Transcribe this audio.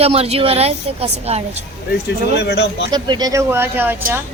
त्या मर्जीवर आहे ते कसं काढायचे. तर पिठाच्या गोळा ठेवायच्या.